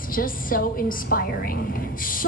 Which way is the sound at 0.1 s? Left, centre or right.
Left.